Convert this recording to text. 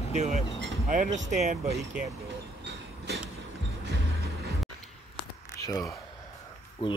Do it. I understand, but he can't do it. So we're